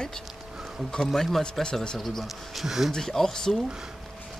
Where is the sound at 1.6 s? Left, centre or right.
Centre.